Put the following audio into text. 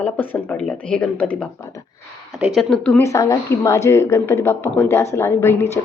मला पसंत पडलं. तर हे गणपती बाप्पा. आता आता याच्यातनं तुम्ही सांगा की माझे गणपती बाप्पा कोणते असेल आणि बहिणीचे.